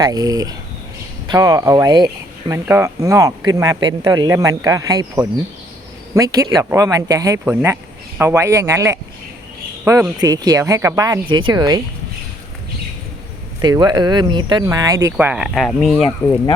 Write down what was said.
ส่ ท่อเอาไว้ มันก็งอกขึ้นมาเป็นต้นแล้วมันก็ให้ผล ไม่คิดหรอกว่ามันจะให้ผลนะเอาไว้อย่างนั้นแหละ เพิ่มสีเขียวให้กับบ้านเฉยๆถือว่ามีต้นไม้ดีกว่ามีอย่างอื่นเนาะ